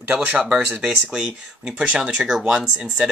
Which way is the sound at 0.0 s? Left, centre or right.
Right.